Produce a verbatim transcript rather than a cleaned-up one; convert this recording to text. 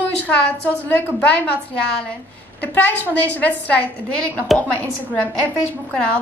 Snoeischaren tot leuke bijmaterialen. De prijs van deze wedstrijd deel ik nog op mijn Instagram en Facebook kanaal.